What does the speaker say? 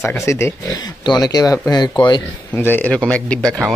কাছাকাছি দেয়। তো অনেকে কয় যে এরকম এক ডিব্বা খাওয়া।